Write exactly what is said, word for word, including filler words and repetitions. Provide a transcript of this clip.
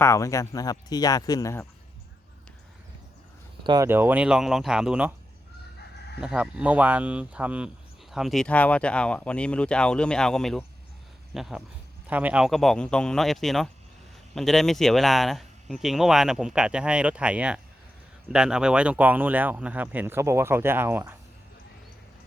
ล่าเหมือนกันนะครับ ที่หญ้าขึ้นนะครับ ก็เดี๋ยววันนี้ลองลองถามดูเนาะ นะครับ เมื่อวานทำทำทีท่าว่าจะเอาอะวันนี้ไม่รู้จะเอาหรือไม่เอาก็ไม่รู้ นะครับ ถ้าไม่เอาก็บอกตรงๆเนาะ FC เนาะ มันจะได้ไม่เสียเวลานะ จริงๆ เมื่อวานนะผมกะจะให้รถไถอ่ะ ดันเอาไปไว้ตรงกองนู่นแล้วนะครับ เห็นเขาบอกว่าเขาจะเอาอ่ะ